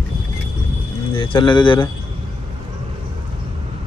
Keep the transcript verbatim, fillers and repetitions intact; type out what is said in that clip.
ये चलने दो जरा।